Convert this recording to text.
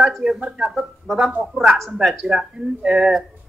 Marka dad badan oo ku raacsan baa jira in.